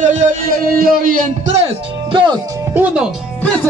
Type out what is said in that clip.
Y en 3, 2, 1, dice.